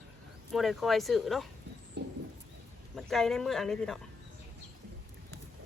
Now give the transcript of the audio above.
บ่ได้คอยซื้อเนาะ มันไกลในเมืองนี่พี่น้อง